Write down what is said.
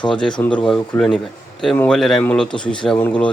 সহজে সুন্দরভাবে খুলে নেবেন। তো এই মোবাইলের আমি মূলত সুইচ রিবনগুলো।